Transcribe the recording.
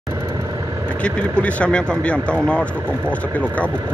Equipe de policiamento ambiental náutico composta pelo Cabo